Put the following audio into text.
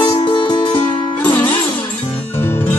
(no speech)